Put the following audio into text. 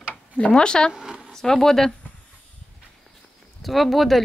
Лимоша, свобода. Свобода.